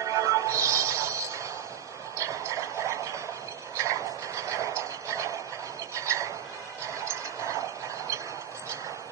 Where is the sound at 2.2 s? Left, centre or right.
Right.